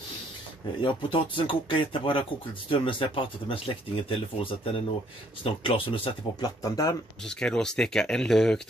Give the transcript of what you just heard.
Ja, potatisen kokar jättebra. Det har kokat en stund, men så jag pratat med släktingen i telefon så att den är nog snart klar. Så nu sätter jag på plattan där. Så ska jag då steka en lök.